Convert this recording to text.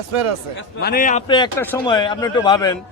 আছে। মানে আপনি একটা সময় আপনি একটু ভাবেন।